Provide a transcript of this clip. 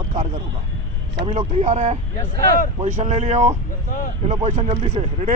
कारगर होगा। सभी लोग तैयार हैं? Yes sir. Position ले लिए हो? ले लो पोजीशन जल्दी से। रेडी?